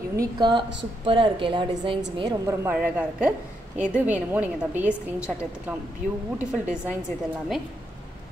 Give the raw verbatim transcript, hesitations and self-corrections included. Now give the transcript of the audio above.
யூனிக்காக சூப்பராக இருக்குது. எல்லா டிசைன்ஸுமே ரொம்ப ரொம்ப அழகாக இருக்குது. எது வேணுமோ நீங்கள் அதை அப்படியே ஸ்க்ரீன்ஷாட் எடுத்துக்கலாம். பியூட்டிஃபுல் டிசைன்ஸ் இது எல்லாமே.